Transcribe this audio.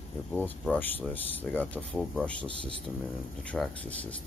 They're both brushless. They got the full brushless system in them, the Traxxas system.